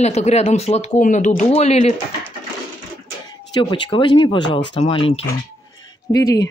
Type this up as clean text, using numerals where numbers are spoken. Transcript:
Так рядом с лотком надудолили. Степочка, возьми, пожалуйста, маленький. Бери.